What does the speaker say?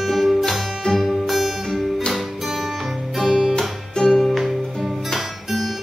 (no speech)